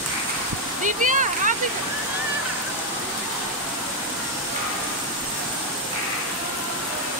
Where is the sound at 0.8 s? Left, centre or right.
Right.